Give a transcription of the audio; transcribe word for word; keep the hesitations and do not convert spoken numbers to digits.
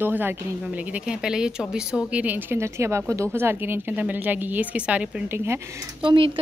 दो हज़ार की रेंज में मिलेगी। देखें, पहले ये चौबीस सौ की रेंज के अंदर थी, अब आपको दो हज़ार की रेंज के अंदर मिल जाएगी। ये इसकी सारी प्रिंटिंग है। तो उम्मीद।